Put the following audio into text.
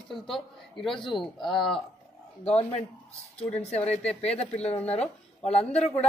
ఈరోజు government students ఎవరైతే పేద పిల్లలు ఉన్నారో వాళ్ళందరూ కూడా.